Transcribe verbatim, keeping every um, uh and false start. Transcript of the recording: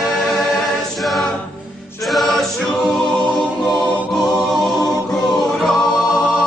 Që shumë bukurosh.